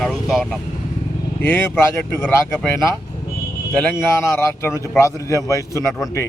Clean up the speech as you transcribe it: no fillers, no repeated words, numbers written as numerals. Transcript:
అడుగుతూ ఉన్నాం. ఏ ప్రాజెక్టుకు రాకపోయినా తెలంగాణ రాష్ట్రం నుంచి ప్రాతినిధ్యం వహిస్తున్నటువంటి